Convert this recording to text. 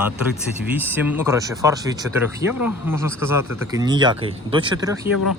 38. Ну, коротше, фарш від 4 євро, можна сказати, такий ніякий до 4 євро.